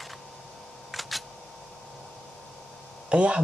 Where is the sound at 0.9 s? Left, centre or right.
Centre.